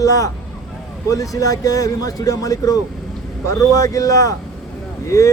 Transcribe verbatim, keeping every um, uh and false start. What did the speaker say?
Police ಇಲಾಖೆ, ವಿಮಾ studio ಮಾಲೀಕರು ಪರವಾಗಿಲ್ಲ.